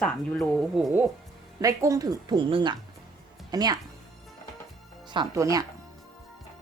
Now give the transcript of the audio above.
3 ยูโรโอ้โห ได้กุ้งถึงถุงหนึ่งอ่ะ อันเนี้ย สามตัวเนี้ย